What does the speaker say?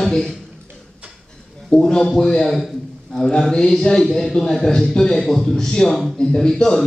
Que uno puede hablar de ella y ver toda una trayectoria de construcción en territorio.